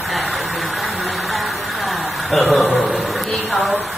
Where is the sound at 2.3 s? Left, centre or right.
Centre.